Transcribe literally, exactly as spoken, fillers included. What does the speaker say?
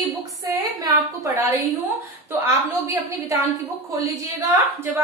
Book से मैं आपको पढ़ा रही हूँ, तो आप लोग भी अपनी वितान की बुक खोल लीजिएगा। जब।